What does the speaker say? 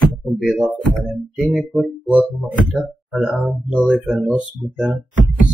نقوم بإضافة علامتين equal وثم enter. الآن نضيف النص مثلا.